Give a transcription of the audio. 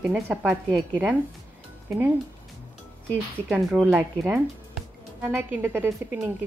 ಪಿನ್ನೆ chapati ಹಾಕಿರ, ಪಿನ್ನೆ cheese chicken roll ಹಾಕಿರ. ನನಗೆ ಇಂಡತ recipe ನಿಂಗೆ.